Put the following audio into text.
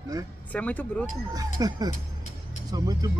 Né? Você é muito bruto. Sou muito bruto.